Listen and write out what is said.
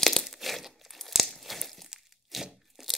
(no speech)